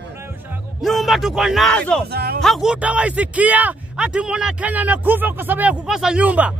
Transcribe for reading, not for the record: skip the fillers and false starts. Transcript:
Nyumba tuko nazo, hakutawaisikia ati mwana Kenya amekufa kwa sababu ya kukosa nyumba.